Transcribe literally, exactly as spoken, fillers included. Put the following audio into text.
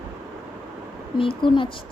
మీకు నచ్చితే.